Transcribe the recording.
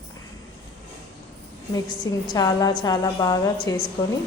Mixing చాలా చాలా బాగా చేసుకొని.